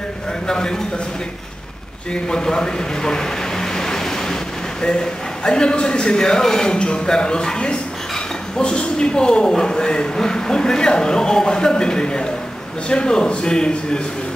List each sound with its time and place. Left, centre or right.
0.5 s a man's voice: centre
2.2 s vehicle: centre
4.8 s a man's voice: left